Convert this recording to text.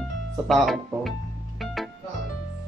Sa taong to.